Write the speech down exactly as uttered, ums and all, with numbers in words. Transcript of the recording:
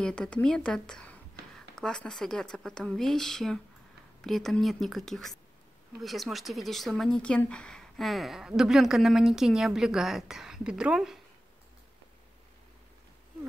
Этот метод. Классно садятся потом вещи, при этом нет никаких... Вы сейчас можете видеть, что манекен, э, дубленка на манекене облегает бедро.